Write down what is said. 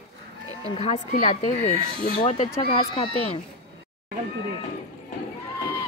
घास खिलाते हुए। ये बहुत अच्छा घास खाते हैं।